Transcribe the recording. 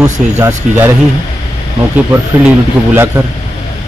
से जांच की जा रही है। मौके पर फील्ड यूनिट को बुलाकर।